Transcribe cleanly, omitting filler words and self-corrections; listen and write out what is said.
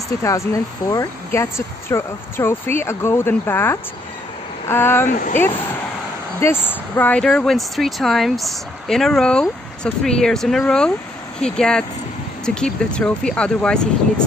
2004 gets a trophy, a golden bat. If this rider wins 3 times in a row, so 3 years in a row, he gets to keep the trophy. Otherwise, he needs